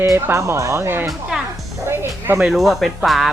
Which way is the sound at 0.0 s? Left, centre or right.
Right.